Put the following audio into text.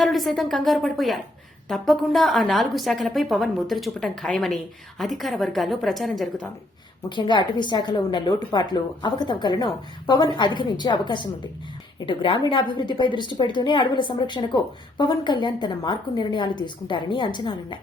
సైతం కంగారు పడిపోయారు. తప్పకుండా ఆ 4 శాఖలపై పవన్ ముద్ర చూపటం ఖాయమని అధికార వర్గాల్లో ప్రచారం జరుగుతోంది. ముఖ్యంగా అటవీ శాఖలో ఉన్న లోటుపాట్లు, అవకతవకలను పవన్ అధిగమించే అవకాశం ఉంది. ఇటు గ్రామీణాభివృద్ధిపై దృష్టి పెడుతూనే అడవుల సంరక్షణకు పవన్ కళ్యాణ్ తన మార్కు నిర్ణయాలు తీసుకుంటారని అంచనాలున్నాయి.